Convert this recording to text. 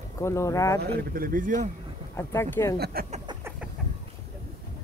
קולורבי. אני בטלוויזיה? אתה כן.